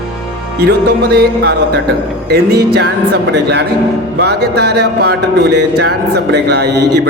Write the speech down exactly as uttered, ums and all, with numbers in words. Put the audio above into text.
ഇരുപത്തൊമ്പത് അറുപത്തെട്ട് എന്നീ ചാൻസ് നമ്പറുകളാണ് ഭാഗ്യതാര പാർട്ട് ടൂലെ ചാൻസ് നമ്പറുകളായി.